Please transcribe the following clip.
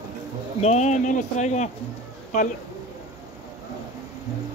No, no los traigo.